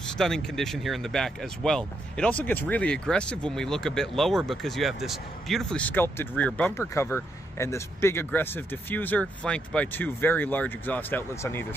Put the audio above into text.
Stunning condition here in the back as well. It also gets really aggressive when we look a bit lower because you have this beautifully sculpted rear bumper cover and this big aggressive diffuser flanked by two very large exhaust outlets on either